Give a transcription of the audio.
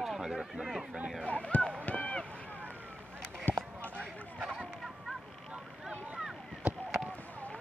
Highly recommend it for any area.